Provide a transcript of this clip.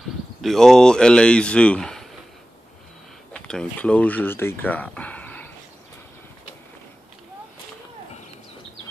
The old LA Zoo. The enclosures they got.